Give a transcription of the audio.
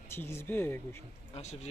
Tiygizbe góshin. Ashıp.